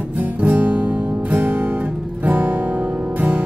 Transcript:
(no speech)